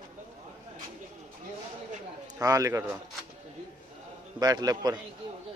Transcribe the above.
हाँ, लेकर रहा, बैठ ले ऊपर।